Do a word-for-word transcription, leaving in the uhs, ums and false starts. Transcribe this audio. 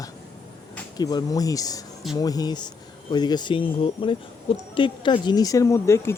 কী বল মহিষ মহিষ ওইদিকে সিংহ, মানে প্রত্যেকটা জিনিসের মধ্যে কিছু।